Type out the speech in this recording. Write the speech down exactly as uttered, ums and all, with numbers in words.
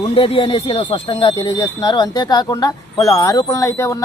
ఉండేది అనేసి ఇలా స్పష్టంగా తెలియజేస్తున్నారు. అంతేకాకుండా పలు ఆరోపణలు అయితే ఉన్నాయి.